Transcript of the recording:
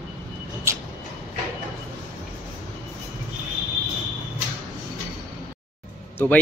तो भाई।